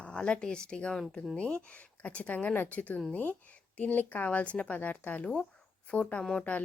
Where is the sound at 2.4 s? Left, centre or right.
Left.